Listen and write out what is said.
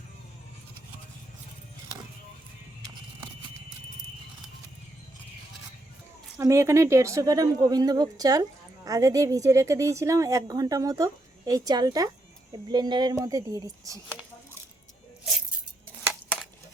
আমি এখানে 150 গ্রাম গোবিন্দভোগ চাল আগে দিয়ে ভিজে রেখে দিয়েছিলাম 1 ঘন্টা মতো। এই চালটা ব্লেন্ডারের মধ্যে দিয়ে দিচ্ছি।